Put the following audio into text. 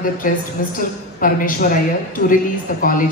The trust, Mr. Parameshwar Iyer, to release the college.